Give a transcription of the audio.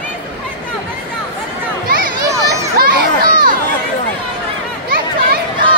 Get the triangle!